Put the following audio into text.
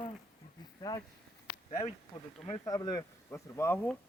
59, походу, то ми ставили Васервагу.